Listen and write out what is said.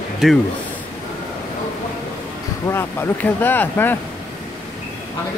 Deuce. Proper. Look at that, man.